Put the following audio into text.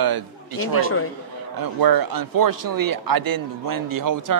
Detroit, In Detroit. Where unfortunately I didn't win the whole tournament.